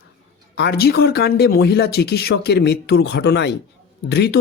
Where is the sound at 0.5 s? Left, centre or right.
Left.